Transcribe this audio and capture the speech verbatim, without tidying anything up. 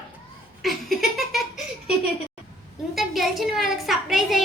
ఇంత గెలిచిన వాళ్ళకి సర్ప్రైజ్.